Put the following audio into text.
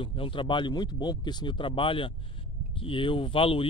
É um trabalho muito bom, porque o senhor trabalha que eu valorizo.